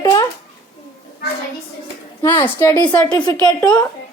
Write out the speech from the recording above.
ಹಾಂ, study certificate.